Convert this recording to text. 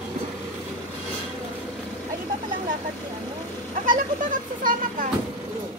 Ay, iba palang lakad ni ano. Akala ko bakit sasama ka?